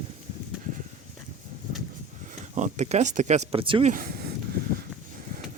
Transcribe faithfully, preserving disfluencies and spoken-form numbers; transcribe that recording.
От Т К С, Т К С працює.